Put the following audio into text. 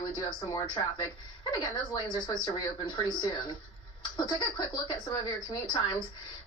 We do have some more traffic. And again, those lanes are supposed to reopen pretty soon. We'll take a quick look at some of your commute times.